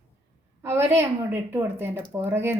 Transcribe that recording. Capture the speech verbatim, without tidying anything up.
അവരെ അങ്ങോട്ട് ഇട്ട് കൊടുത്തതിന്റെ പുറകെ.